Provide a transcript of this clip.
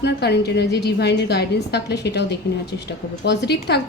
আপনার current energy, ডিভাইনের guidance থাকলে সেটাও দেখে নেওয়ার চেষ্টা করবো। পজিটিভ থাকবে।